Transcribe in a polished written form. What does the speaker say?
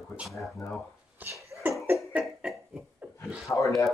Quick nap now. Power nap.